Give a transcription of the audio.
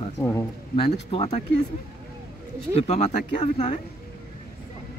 ما عندكش pour attaquer? Je peux pas m'attaquer avec la reine.